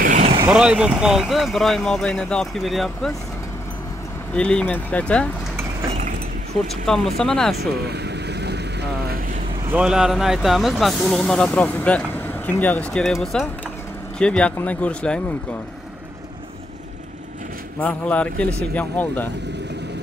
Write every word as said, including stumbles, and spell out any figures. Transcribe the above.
Bir oy bo'lib qoldi, bir oy mobaynida olib kelib beryapmiz. Ellik minutgacha. Sho'r chiqqan bo'lsa mana shu joylarini aytamiz. Mana shu Ulug'nor atrofida kimga g'isht kerak bo'lsa, kelib yaqindan ko'rishlari mumkin. Narxlari kelishilgan holda.